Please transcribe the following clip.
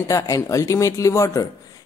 And ultimately water.